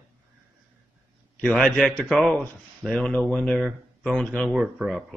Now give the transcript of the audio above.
To hijack their calls. They don't know when their phone's going to work properly.